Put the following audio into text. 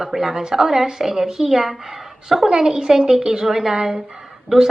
Kakulangan sa oras, sa enerhiya. So kung nanaisin, take a journal, do.